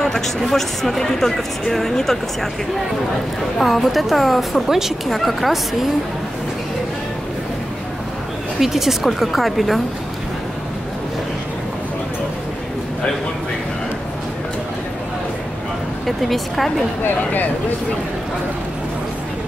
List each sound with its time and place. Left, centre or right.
0.4 s speech: centre
3.5 s speech: centre
8.5 s speech: centre
16.1 s speech: centre
17.0 s speech: left